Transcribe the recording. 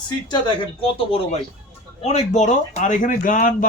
সিটটা দেখেন কত বড় ভাই, অনেক বড়। আর এখানে গান।